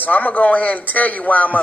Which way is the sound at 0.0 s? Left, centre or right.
Left.